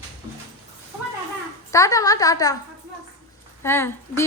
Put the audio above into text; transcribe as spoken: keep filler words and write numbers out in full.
Tata মা, tata. হ্যাঁ।